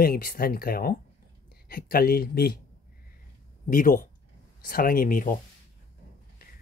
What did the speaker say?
모양이 비슷하니까요. 헷갈릴 미, 미로, 사랑의 미로.